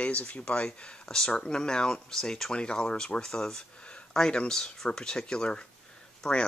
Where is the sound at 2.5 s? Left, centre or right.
Centre.